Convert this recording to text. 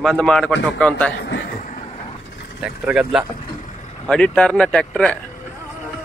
ಬಂದ್ ಮಾಡಿಕೊಟ್ಟು ಹೋಕ್ಕವಂತ. ಟ್ರ್ಯಾಕ್ಟರ್ ಗದ್ಲ ಹೊಡಿ ಟರ್ನ ಟ್ರ್ಯಾಕ್ಟರ್.